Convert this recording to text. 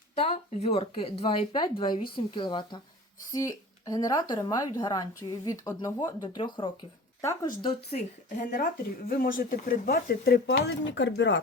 Та вьорки 2,5-2,8 кВт. Всі генератори мають гарантію від 1 до 3 років. Також до цих генераторів ви можете придбати три паливні карбюратори.